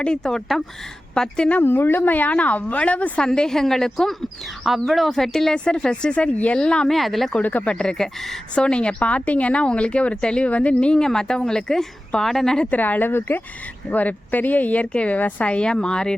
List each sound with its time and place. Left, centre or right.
0.0 s a woman's voice: centre
1.6 s speech: left
3.2 s a woman's voice: centre
4.6 s speech: centre
5.1 s a woman's voice: centre; by 6.6 s left
6.6 s speech: left
6.8 s speech: centre
7.4 s speech: left
7.8 s a woman's voice: centre
8.5 s a woman's voice: left; by 12.5 s centre
12.7 s a woman's voice: left
13.9 s speech: left; by 16.1 s centre